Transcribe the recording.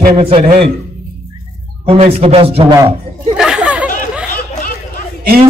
Came and said, hey, who makes the best jollof?